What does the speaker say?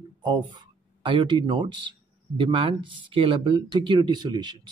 Of IoT nodes demand scalable security solutions.